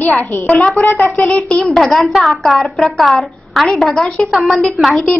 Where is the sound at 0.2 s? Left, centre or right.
Left.